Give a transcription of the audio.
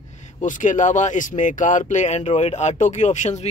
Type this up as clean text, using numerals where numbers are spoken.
उसके अलावा इसमें car play, Android auto की ऑप्शंस भी।